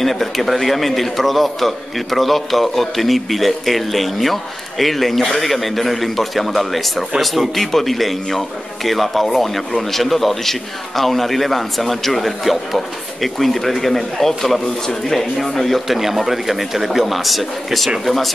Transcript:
Perché praticamente il prodotto ottenibile è il legno, e il legno praticamente noi lo importiamo dall'estero. Questo tipo di legno, che è la Paulownia clone 112, ha una rilevanza maggiore del pioppo e quindi praticamente oltre alla produzione di legno noi otteniamo praticamente le biomasse, che sono biomasse.